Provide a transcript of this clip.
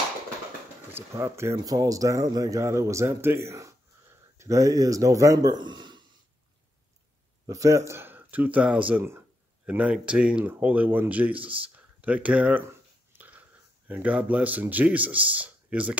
As the pop can falls down, thank God it was empty. Today is November the 5th, 2019. Holy One Jesus. Take care, and God bless, and Jesus is the